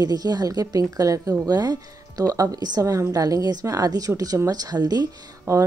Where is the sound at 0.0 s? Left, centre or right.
Right.